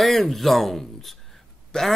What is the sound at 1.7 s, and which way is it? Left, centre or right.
Speech, centre.